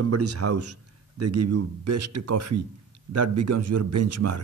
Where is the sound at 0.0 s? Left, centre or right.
Right.